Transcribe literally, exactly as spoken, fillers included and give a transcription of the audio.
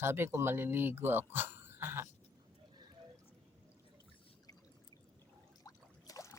Sabi ko maliligo ako.